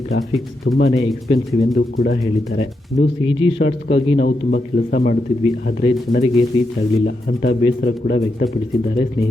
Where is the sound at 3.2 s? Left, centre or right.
Left.